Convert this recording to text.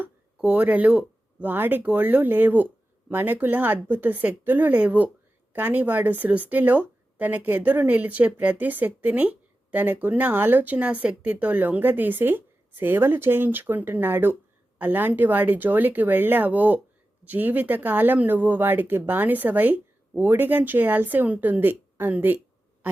కోరలు, వాడి గోళ్ళు లేవు. మనకులా అద్భుత శక్తులు లేవు. కానీ వాడు సృష్టిలో తనకెదురు నిలిచే ప్రతి శక్తిని తనకున్న ఆలోచనా శక్తితో లొంగదీసి సేవలు చేయించుకుంటున్నాడు. అలాంటి వాడి జోలికి వెళ్ళావో జీవితకాలం నువ్వు వాడికి బానిసవై ఊడిగం చేయాల్సి ఉంటుంది అంది.